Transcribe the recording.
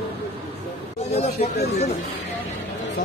Topluyoruz değil mi?